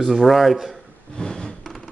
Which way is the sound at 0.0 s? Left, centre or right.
Centre.